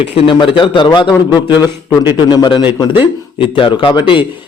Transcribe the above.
16 number ఇచ్చారు. తర్వాత మన గ్రూప్ 3లో 22 నెంబర్ అనేటువంటిది ఇచ్చారు. కాబట్టి